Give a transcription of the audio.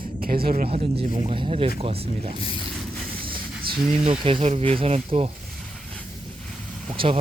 개설을 하든지 뭔가 해야 될 것 같습니다. 진입로 개설을 위해서는 또 복잡한.